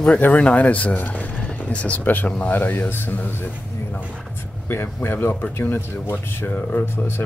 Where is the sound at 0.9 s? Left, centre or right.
Left.